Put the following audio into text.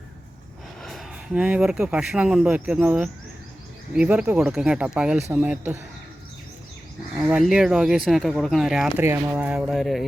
ഞാൻ ഇവർക്ക് ഭക്ഷണം കൊണ്ട് വയ്ക്കുന്നത് ഇവർക്ക് കൊടുക്കും കേട്ടോ പകൽ സമയത്ത്. വലിയ ഡോഗീസിനൊക്കെ കൊടുക്കണം രാത്രിയാകുമ്പോൾ. അവിടെ ഒരു.